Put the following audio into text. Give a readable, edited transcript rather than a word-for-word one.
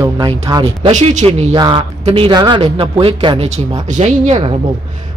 နိုင်ထားတယ်။လက်ရှိအခြေအနေရကနေဒါကလည်းနှစ်ပွဲကန်တဲ့ချိန်မှာအရင်ညံ့တာတော့မဟုတ်ဘူး။